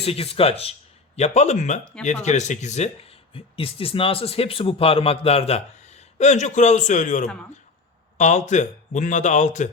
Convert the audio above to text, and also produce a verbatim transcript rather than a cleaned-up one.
sekiz kaç? Yapalım mı? yedi kere sekizi. İstisnasız hepsi bu parmaklarda. Önce kuralı söylüyorum. Tamam. altı. Bunun adı altı.